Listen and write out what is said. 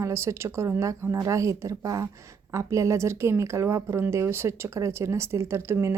मला स्वच्छ करून दाखवणार आहे. तर पहा, आपल्याला जर केमिकल वापरून देव स्वच्छ करायचे नसतील तर तुम्ही.